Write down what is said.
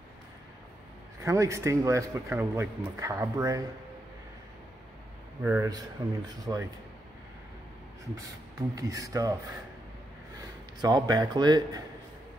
It's kind of like stained glass, but kind of like macabre. Whereas, I mean, this is like some spooky stuff. It's all backlit.